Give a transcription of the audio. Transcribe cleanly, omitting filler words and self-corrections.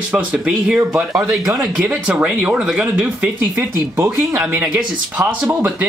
Supposed to be here, but are they gonna give it to Randy Orton? Are they gonna do 50-50 booking? I mean, I guess it's possible, but then